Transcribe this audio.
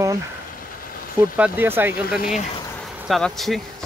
ফুটপাত দিয়ে সাইকেলটা নিয়ে চালাচ্ছি।